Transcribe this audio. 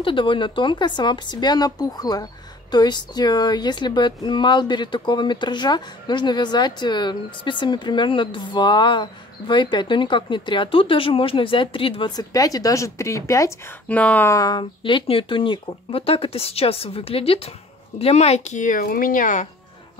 Довольно тонкая, сама по себе она пухлая. То есть, если бы Малбери такого метража, нужно вязать спицами примерно 2, 2,5, но никак не 3. А тут даже можно взять 3,25 и даже 3,5 на летнюю тунику. Вот так это сейчас выглядит. Для майки у меня